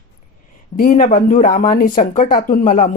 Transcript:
दीनबंधू रामाने संकटातून मला.